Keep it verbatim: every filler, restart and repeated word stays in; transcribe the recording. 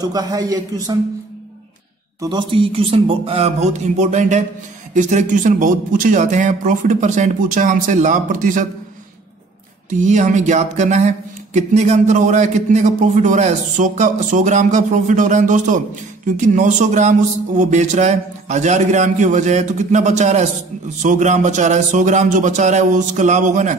चुका है ये क्वेश्चन। तो दोस्तों ये क्वेश्चन बहुत इंपॉर्टेंट है, इस तरह क्वेश्चन बहुत पूछे जाते हैं। प्रॉफिट परसेंट पूछा है हमसे, लाभ प्रतिशत, तो ये हमें ज्ञात करना है। कितने का अंतर हो रहा है, कितने का प्रॉफिट हो रहा है, सौ का सौ ग्राम का प्रॉफिट हो रहा है दोस्तों, क्योंकि नौ सौ ग्राम उस वो बेच रहा है, हजार ग्राम की वजह है, तो कितना बचा रहा है, सौ ग्राम बचा रहा है। सौ ग्राम जो बचा रहा है वो उसका लाभ होगा ना।